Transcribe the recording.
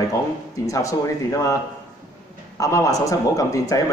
係講電插蘇嗰啲電啊嘛。阿媽話手濕唔好撳電掣，因為。